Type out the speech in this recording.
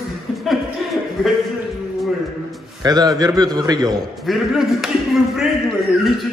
Когда верблюд выпрыгивал. Верблюд выпрыгивали и чуть.